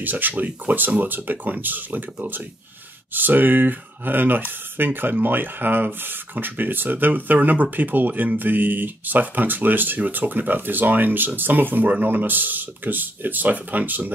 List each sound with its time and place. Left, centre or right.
0.0 s speech: right